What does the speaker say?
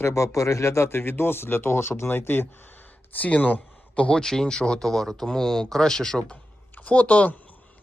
Треба переглядати відос для того, щоб знайти ціну того чи іншого товару. Тому краще, щоб фото.